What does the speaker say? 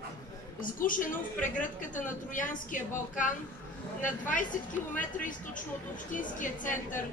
Сгушено в прегръдката на Троянския Балкан, на 20 км източно от общинския център.